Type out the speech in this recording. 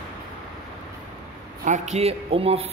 Aqui uma